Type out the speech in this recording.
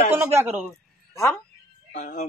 कोनो बियाह करो? हम।